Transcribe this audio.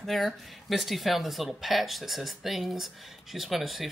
There. Misty found this little patch that says things. She's going to see if